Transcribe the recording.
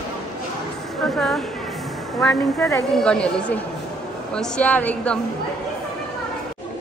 कस्तो छ, वार्निङ छ ऱ्यागिङ गर्नेहरूले चाहिँ होसियार एकदम।